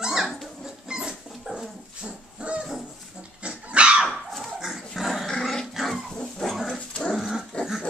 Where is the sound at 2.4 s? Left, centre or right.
Right.